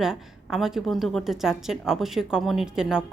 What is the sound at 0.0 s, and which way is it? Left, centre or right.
A woman's voice, centre.